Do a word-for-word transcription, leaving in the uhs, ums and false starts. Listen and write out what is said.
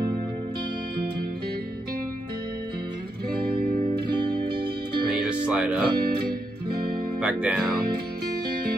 And then you just slide up, back down.